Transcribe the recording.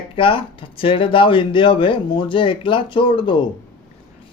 একা ছেড়ে দাও হিন্দি হবে মুঝে একলা ছোড় দো।